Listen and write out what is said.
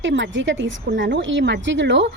మజ్జిగ తీసుకున్నాను. ఈ మజ్జిగలో